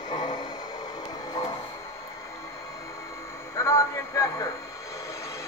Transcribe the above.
Turn on the injector.